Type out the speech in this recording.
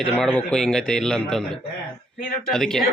ಮಾಡ್ಬೇಕು, ಹಿಂಗೈತೆ ಇಲ್ಲ ಅಂತಂದು ಅದಕ್ಕೆ.